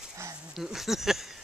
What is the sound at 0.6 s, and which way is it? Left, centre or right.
Speech, centre.